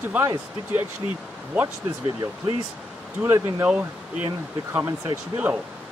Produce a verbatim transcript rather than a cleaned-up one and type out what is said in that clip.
Device did you actually watch this video? Please do let me know in the comment section below.